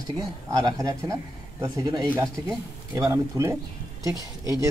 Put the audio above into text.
গাছটিকে আর রাখা যাচ্ছে না, তো সেই জন্য এই গাছটিকে এবার আমি তুলে ঠিক এই যে।